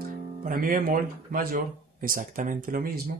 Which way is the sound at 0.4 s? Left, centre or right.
Right.